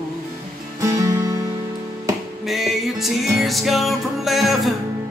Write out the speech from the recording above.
May your tears come from laughing.